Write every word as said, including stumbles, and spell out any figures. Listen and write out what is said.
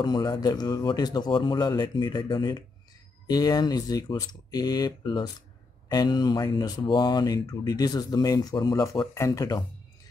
Formula. That what is the formula? Let me write down here. A n is equals to a plus n minus one into d. This is the main formula for nth term.